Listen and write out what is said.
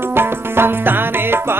संतां ने।